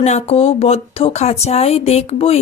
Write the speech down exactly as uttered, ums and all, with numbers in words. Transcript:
নাকো বদ্ধ খাঁচায় দেখব।